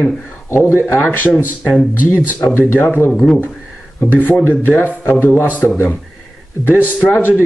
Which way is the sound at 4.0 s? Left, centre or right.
Left.